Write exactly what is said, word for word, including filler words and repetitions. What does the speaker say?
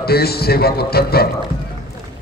देश सेवा को तत्पर।